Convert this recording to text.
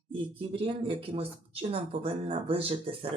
І Ківрін якимось чином повинна вижити серед.